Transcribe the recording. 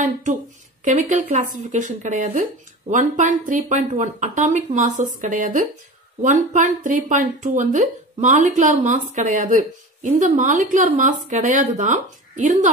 2 chemical classification கிடையாது. 1.3.1 atomic masses கிடையாது. 1.3.2 வந்து மாலிகுலர் மாஸ் கிடையாது. இந்த மாலிகுலர் மாஸ் கிடையாது தான். இருந்தாலும்.